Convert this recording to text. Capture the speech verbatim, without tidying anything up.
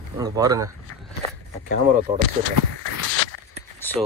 இங்கே பாருங்கள், நான் கேமரா தொடச்சிடுறேன். ஸோ.